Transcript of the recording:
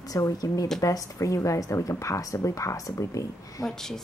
So we can be the best for you guys that we can possibly, possibly be. What she